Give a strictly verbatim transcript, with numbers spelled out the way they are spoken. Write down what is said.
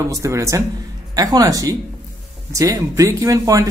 বুঝতে পেরেছেন। এখন আসি যে ব্রেক ইভেন পয়েন্টের।